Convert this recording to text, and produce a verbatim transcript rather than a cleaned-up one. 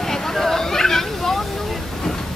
Kan jeg godt gå over på den anden vogn nu?